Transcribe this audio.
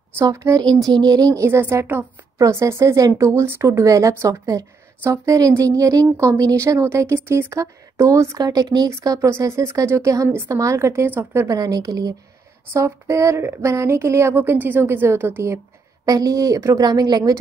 Software engineering is a set of processes and tools to develop software. Software engineering combination होता है किस चीज़ का? Tools का, techniques का, प्रोसेसेस का, जो कि हम इस्तेमाल करते हैं सॉफ्टवेयर बनाने के लिए। सॉफ्टवेयर बनाने के लिए आपको किन चीज़ों की ज़रूरत होती है? पहली प्रोग्रामिंग लैंग्वेज।